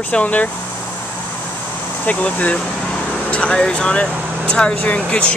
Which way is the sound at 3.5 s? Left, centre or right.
Centre.